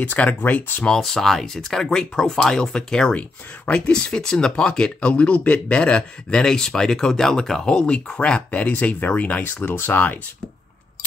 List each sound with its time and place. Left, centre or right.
0.0 s speech: left
0.9 s speech: centre; by 10.1 s left